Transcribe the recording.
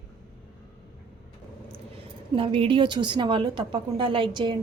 నా వీడియో చూసిన వాళ్ళు తప్పకుండా లైక్ చేయండి.